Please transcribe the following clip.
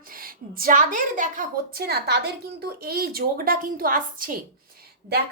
যাদের দেখা হচ্ছে না তাদের কিন্তু এই যোগটা কিন্তু আসছে। দেখা।